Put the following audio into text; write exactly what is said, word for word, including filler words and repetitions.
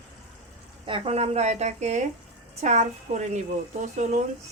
এখন আমরা এটাকে সার্ভ করে নিব। তো চলুন।